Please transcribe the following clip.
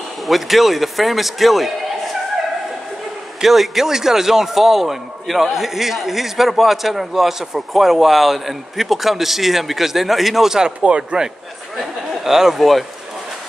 With Gilly, the famous Gilly. Gilly's got his own following. You know, he's been a bartender in Gloucester for quite a while, and people come to see him because they know he knows how to pour a drink. Atta boy.